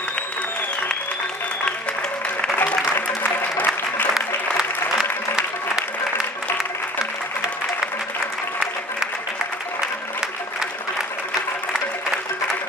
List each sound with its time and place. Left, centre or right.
2.6 s music: left
3.2 s applause: left
4.1 s applause: centre